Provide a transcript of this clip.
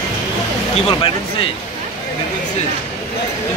কি বল, বাইর করছে? বের করছে?